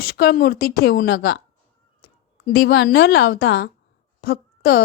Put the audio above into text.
पुष्कळ मूर्ती ठेवू नका. दिवा न लावता फक्त.